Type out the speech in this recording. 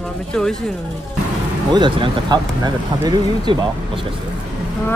めっちゃ美味しいのに。俺たちなんか食べる YouTuber？もしかして。